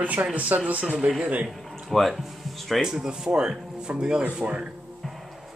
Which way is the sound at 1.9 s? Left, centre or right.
Centre.